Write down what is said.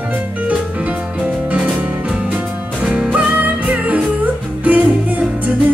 When you get hit.